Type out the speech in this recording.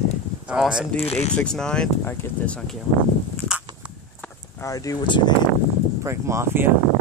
It's awesome dude 869. I get this on camera. Alright, dude, what's your name? Prank Mafia.